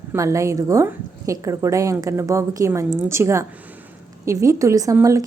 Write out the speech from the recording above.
మళ్ళీ ఇదిగో ఇక్కడ కూడా వెంకన్న బాబుకి మంచిగా ఇవి తులసమ్మలకి.